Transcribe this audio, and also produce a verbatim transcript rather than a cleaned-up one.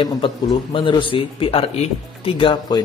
M empat puluh menerusi P R E tiga.